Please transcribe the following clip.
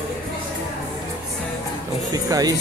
Então fica aí.